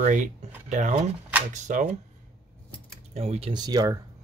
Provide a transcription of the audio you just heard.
Straight down like so, and we can see our